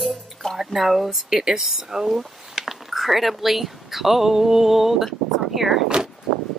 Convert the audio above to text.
God knows it is so incredibly cold. So I'm here.